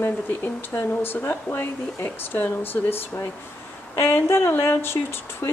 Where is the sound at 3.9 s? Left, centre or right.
Left.